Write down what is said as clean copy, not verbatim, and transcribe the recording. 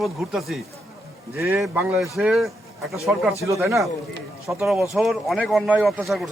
ঘুরতেছি যে বাংলাদেশে একটা সরকার ছিল, তাই না? 17 বছর অনেক অন্যায় অত্যাচার করছে।